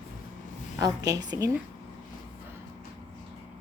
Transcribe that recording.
Okay, sige na.